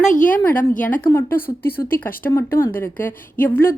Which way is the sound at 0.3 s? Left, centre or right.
Centre.